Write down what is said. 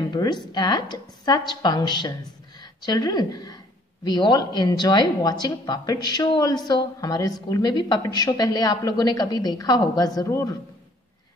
Members at such functions. Children, we all enjoy watching puppet show also. हमारे school में भी puppet show पहले आप लोगों ने कभी देखा होगा ज़रूर।